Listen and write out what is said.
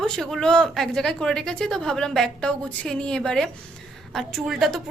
সেগুলো এক জায়গায় করে রেখেছি। তো ভাবলাম ব্যাগটাও গুছিয়ে নিই এবারে। আর চুলটা তো।